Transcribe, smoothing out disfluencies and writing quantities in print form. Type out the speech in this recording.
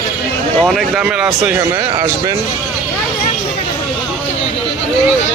তো অনেক দামের আছে এখানে, আসবেন।